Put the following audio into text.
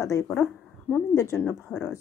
আদায় করা মুমিনদের জন্য ফরজ।